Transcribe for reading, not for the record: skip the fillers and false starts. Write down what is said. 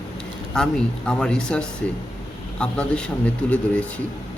আমি আমার রিসার্চে আপনাদের সামনে তুলে ধরেছি।